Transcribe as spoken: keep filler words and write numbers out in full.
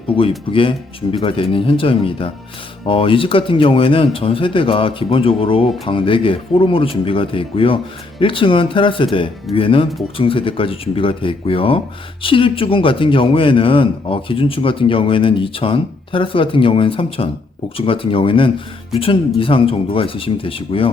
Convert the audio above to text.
예쁘고 이쁘게 준비가 되어 있는 현장입니다. 어, 이 집 같은 경우에는 전 세대가 기본적으로 방 네 개, 포룸으로 준비가 되어 있고요. 일 층은 테라스 세대, 위에는 복층 세대까지 준비가 되어 있고요. 실입주금 같은 경우에는 어, 기준층 같은 경우에는 이천, 테라스 같은 경우에는 삼천, 복층 같은 경우에는 육천 이상 정도가 있으시면 되시고요.